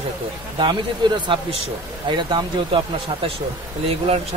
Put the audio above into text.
দামই যেহেতু এটা 2600 আর এটার দাম যেহেতু আপনার 2700, তাহলে এগুলোর।